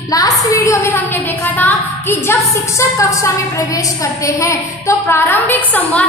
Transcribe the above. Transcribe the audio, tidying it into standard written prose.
Last video में हमने देखा था कि जब शिक्षक कक्षा में प्रवेश करते हैं तो प्रारंभिक संवाद।